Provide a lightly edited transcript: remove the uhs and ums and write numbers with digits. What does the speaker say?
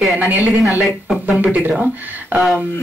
ನಾನು ಎಲ್ಲಿದ್ದೀನಿ ಅಲ್ಲೇ ಬಂದ್ಬಿಟ್ಟಿದ್ರು.